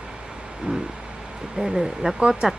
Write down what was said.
ติดได้เลย แล้วก็จัด